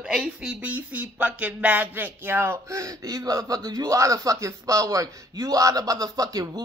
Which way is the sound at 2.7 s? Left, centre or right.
Right.